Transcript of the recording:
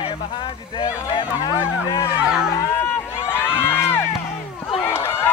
Man behind you, Devin. Man behind you, Devin. Man behind you.